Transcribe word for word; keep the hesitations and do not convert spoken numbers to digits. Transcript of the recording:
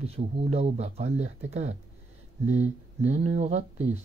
بسهولة وبأقل احتكاك. ليه؟ لأنه يغطي.